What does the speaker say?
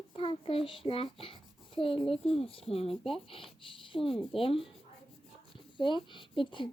Arkadaşlar, söyledim ismimi de. Şimdi size bitirdim.